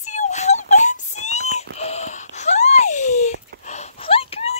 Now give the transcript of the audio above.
See you well, Websy! Hi! Hi, girlie.